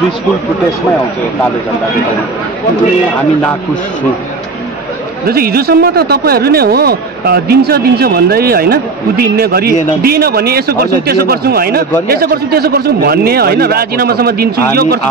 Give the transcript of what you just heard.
Peaceful प्रोटेस्टमै आउँछ यो कालो झन्डा देखाउनु, किनभने हामी नाखुस छौँ। जस्तो हिजोसम्म त तपाईँहरू नै हो दिन्छ दिन्छ भन्दै होइन, कुदिने घरि दिएन भने यसो गर्छौँ त्यसो गर्छौँ होइन, यसो गर्छौँ त्यसो गर्छौँ भन्ने होइन, राजीनामासम्म दिन्छु यो गर्छु।